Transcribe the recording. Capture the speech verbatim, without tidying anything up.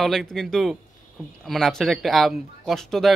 তাহলে কিন্তু খুব মানে আপসেট একটা কষ্টদায়ক।